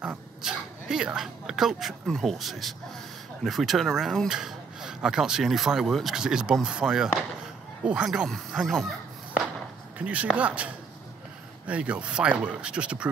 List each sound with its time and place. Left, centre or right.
0.0 s speech: centre
9.9 s speech: centre